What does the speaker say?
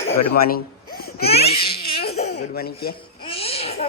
Good morning, good morning, good morning કે.